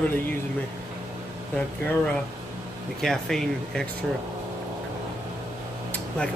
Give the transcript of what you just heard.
Really using me the Guarana, the caffeine extra, like.